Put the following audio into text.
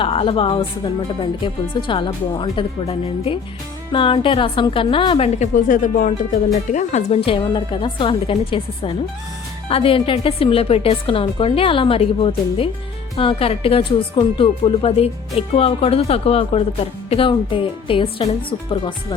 చాలా బాగా వస్తుంది అనమాట బెండకాయ పులుసు, చాలా బాగుంటుంది కూడానండి. అంటే రసం కన్నా బెండకాయ పులుసు అయితే బాగుంటుంది కదా అన్నట్టుగా హస్బెండ్ చేయమన్నారు కదా, సో అందుకని చేసేసాను. అది ఏంటంటే సిమ్లో పెట్టేసుకున్నాం అనుకోండి, అలా మరిగిపోతుంది. కరెక్ట్గా చూసుకుంటూ పులుపు అది ఎక్కువ అవ్వకూడదు, తక్కువ అవ్వకూడదు, కరెక్ట్గా ఉంటే టేస్ట్ అనేది సూపర్గా వస్తుంది.